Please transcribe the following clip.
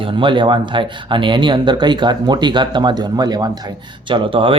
ધ્યાનમાં લેવાનું થાય અને એની અંદર કઈ ઘાત? મોટી ઘાત તમારે ધ્યાનમાં લેવાની થાય. ચલો, તો હવે.